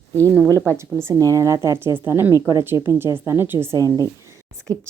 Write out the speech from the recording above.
ఈ నువ్వుల పచ్చిపులుసు నేను ఎలా తయారు చేస్తానో మీకు కూడా చూపించేస్తాను, చూసేయండి. స్కిప్.